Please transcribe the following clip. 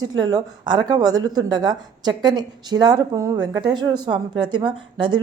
లలో అరక వదులుతుండగా చక్కని శిలారూపము వెంకటేశ్వర స్వామి ప్రతిమ నదిలో.